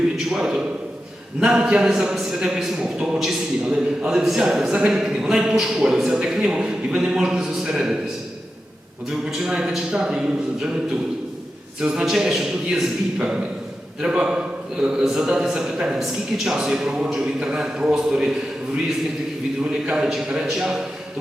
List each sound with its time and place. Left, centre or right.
0.3 s a man's voice: centre
9.0 s a man's voice: centre
11.8 s a man's voice: centre
19.8 s a man's voice: centre